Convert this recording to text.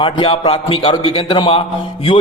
માઢિયા પ્રાથમિક આરોગ્ય કેન્દ્રમાં.